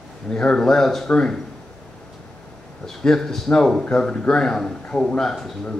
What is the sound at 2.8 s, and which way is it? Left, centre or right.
Speech, centre.